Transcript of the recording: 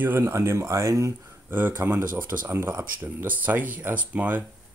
An dem einen kann man das auf das andere abstimmen. Das zeige ich erstmal.